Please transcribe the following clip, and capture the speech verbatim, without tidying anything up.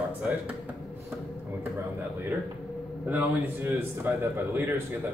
Hydroxide, and we can round that later. And then all we need to do is divide that by the liters to get that.